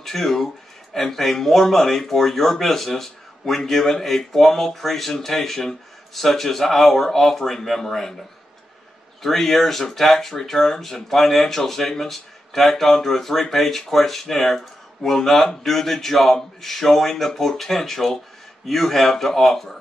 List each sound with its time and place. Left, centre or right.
0.0 s speech: centre
9.2 s speech: centre